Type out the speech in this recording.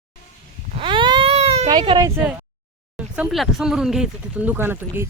काय करायचं? संपलं आता, समोरून घ्यायचं, तिथून दुकानातून घ्यायचं.